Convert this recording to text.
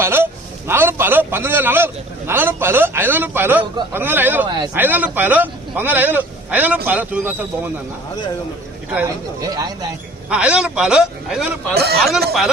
4 రూపాయలు, 19,400, 4 రూపాయలు, 500 రూపాయలు, 19,500, 500 రూపాయలు, 19,500, 500 రూపాయలు. 9 మాసాలు బాగుందన్న. ఇక్కడ 500 రూపాయలు, 500 రూపాయలు, 600 రూపాయలు.